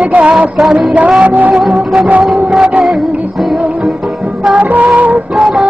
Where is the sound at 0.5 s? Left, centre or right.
Centre.